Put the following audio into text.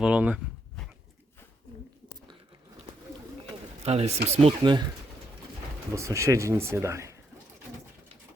Zadowolony. Ale jestem smutny, bo sąsiedzi nic nie dali.